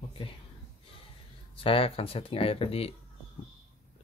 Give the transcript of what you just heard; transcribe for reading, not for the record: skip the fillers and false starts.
Oke, saya akan setting airnya di